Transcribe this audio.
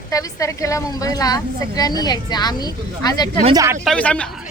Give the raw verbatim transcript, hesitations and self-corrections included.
अठ्ठावीस तारखेला मुंबईला सगळ्यांनी यायचं. आम्ही आज अठ्ठावीस म्हणजे अठ्ठावीस आम्ही.